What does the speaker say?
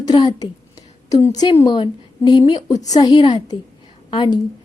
राहते. तुमचे मन नेहमी उत्साही राहते आणि.